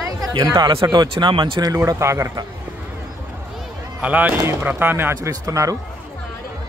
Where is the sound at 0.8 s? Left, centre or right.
Right.